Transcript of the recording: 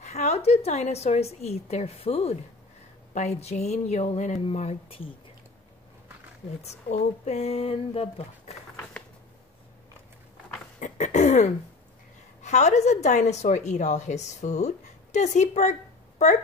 How Do Dinosaurs Eat Their Food? By Jane Yolen and Mark Teague. Let's open the book. How does a dinosaur eat all his food? Does he burp, burp?